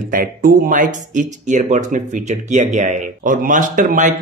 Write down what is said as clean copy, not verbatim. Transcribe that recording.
मिलता है। 2 mics each earbuds में फीचर्ड किया गया है और मास्टर माइक।